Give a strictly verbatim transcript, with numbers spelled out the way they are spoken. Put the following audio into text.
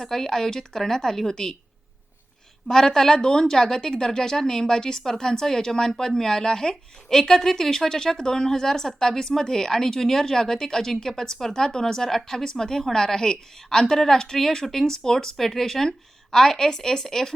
सकाळी आयोजित करण्यात आली होती. भारताला दोन जागतिक दर्जाच्या नेमबाजी स्पर्धांचं यजमानपद मिळालं आहे. एकत्रित विश्वचषक दोन हजार सत्तावीसमध्ये आणि ज्युनियर जागतिक अजिंक्यपद स्पर्धा दोन हजार अठ्ठावीसमध्ये होणार आहे. आंतरराष्ट्रीय shooting sports federation I S S F.